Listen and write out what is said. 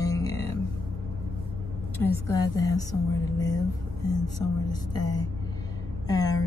And I'm just glad to have somewhere to live and somewhere to stay. And I